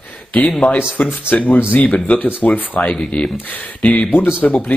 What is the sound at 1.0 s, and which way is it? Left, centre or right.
Speech, left.